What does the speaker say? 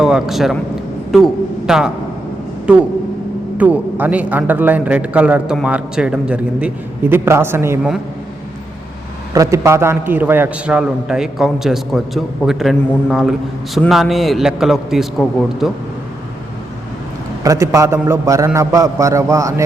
అక్షరం టు టా to to అని అండర్లైన్ రెడ్ కలర్తో మార్క్ చేయడం జరిగింది. ఇది ప్రాస నియమం. ప్రతి పాదానికి 20 అక్షరాలు ఉంటాయి, కౌంట్ చేసుకోవచ్చు. 1 2 3 4 0ని లెక్కలోకి తీసుకోకూడదు. ప్రతి పాదంలో బరనబ బరవ అనే